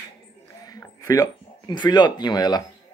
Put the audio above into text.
Um filhotinho ela.